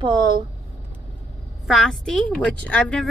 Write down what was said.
Frosty, which I've never